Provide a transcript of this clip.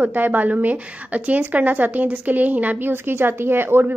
होता है बालों में, चेंज करना चाहती हैं, जिसके लिए हिना भी यूज़ की जाती है। और भी।